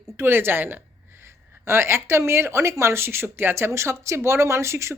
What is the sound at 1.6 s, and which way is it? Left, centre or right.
A woman's voice, right.